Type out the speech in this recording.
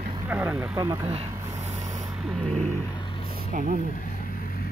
Aranga pamaka. Amama.